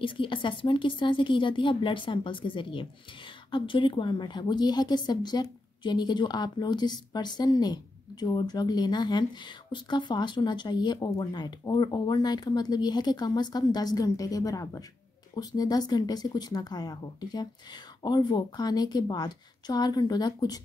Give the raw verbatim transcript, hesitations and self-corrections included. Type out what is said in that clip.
इसकी असेसमेंट किस तरह से की जाती है? ब्लड सैंपल्स के ज़रिए। अब जो रिक्वायरमेंट है वो ये है कि सब्जेक्ट, यानी कि जो आप लोग जिस पर्सन ने जो ड्रग लेना है उसका फास्ट होना चाहिए ओवरनाइट। और ओवरनाइट का मतलब ये है कि कम अज़ कम दस घंटे के बराबर उसने दस घंटे से कुछ ना खाया हो, ठीक है, और वो खाने के बाद चार घंटों तक कुछ।